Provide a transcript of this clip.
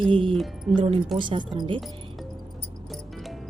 ఇందులో నేను పోస్ట్ చేస్తానండి.